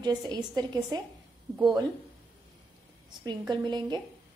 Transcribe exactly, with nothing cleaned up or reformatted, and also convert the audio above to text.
जैसे इस तरीके से गोल स्प्रिंकल मिलेंगे।